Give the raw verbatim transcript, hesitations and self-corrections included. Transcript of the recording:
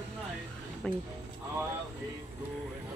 Like,